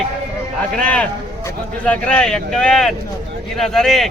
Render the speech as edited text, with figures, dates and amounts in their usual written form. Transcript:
11, 29 11, 51, 3001.